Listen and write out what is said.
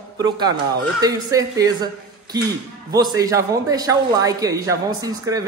Pro canal. Eu tenho certeza que vocês já vão deixar o like aí, já vão se inscrever.